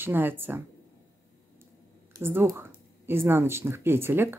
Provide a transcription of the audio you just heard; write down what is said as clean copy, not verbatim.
Начинается с двух изнаночных петелек.